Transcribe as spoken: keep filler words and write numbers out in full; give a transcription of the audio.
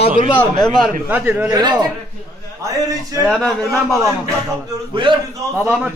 Durma ben varım. Kadir öyle yok. Hayır için. Öyle hemen vermem babamın patalı. Buyur. Babamın.